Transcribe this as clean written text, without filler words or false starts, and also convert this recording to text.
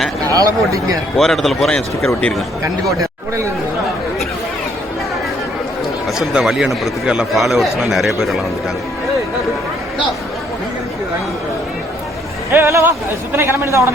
தாராளமாக ஒட்டிங்க. போகிற இடத்துல போகிறேன், என் ஸ்டிக்கர் ஒட்டிருங்க. கண்டிப்பாக. வசந்தா வழி அனுப்புறதுக்கு எல்லாம் ஃபாலோவர்ஸ்லாம் நிறைய பேர் எல்லாம் வந்துட்டாங்க. சுத்தனை கிளம்பி.